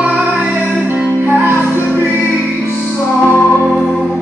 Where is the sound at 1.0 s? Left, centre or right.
Right.